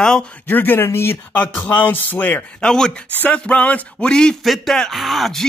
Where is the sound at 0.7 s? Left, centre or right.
Left.